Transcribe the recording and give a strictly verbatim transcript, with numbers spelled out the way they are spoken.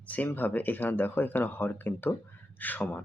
সেমভাবে এখানে দেখো, এখানে হর কিন্তু সমান।